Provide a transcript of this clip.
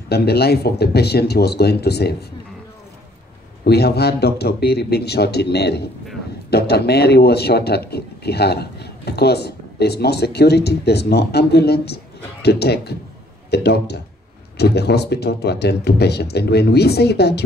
Than the life of the patient he was going to save. We have had Dr. Biri being shot in Mary. Dr. Mary was shot at Kihara because there's no security, there's no ambulance to take the doctor to the hospital to attend to patients. And when we say that,